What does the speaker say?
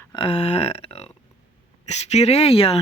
Спірея.